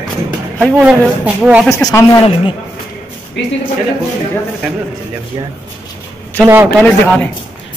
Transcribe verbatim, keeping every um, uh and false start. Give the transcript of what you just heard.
भाई वो वो ऑफिस के सामने वाला लेंगे। चलो आओ टॉयलेट दिखा दें।